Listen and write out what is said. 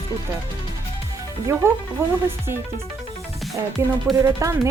утеплення. Його вологостійкість. Пінополіуретан не